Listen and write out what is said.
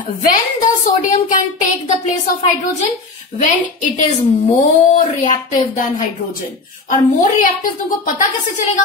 When the sodium can take the place of hydrogen? When it is more reactive than hydrogen. और more reactive तुमको पता कैसे चलेगा?